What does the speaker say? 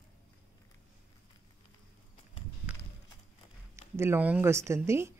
ఇది లాంగ్ వస్తుంది.